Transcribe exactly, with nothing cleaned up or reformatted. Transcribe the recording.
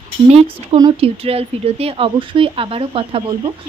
Next কোনো tutorial ভিডিওতে অবশ্যই আবারও কথা বলবো।